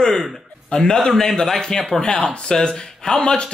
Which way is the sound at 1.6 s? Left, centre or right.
Centre.